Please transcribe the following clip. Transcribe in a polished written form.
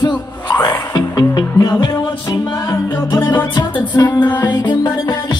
나 외로웠지만 덕분에 버텼던 tonight. 그 말은 하기.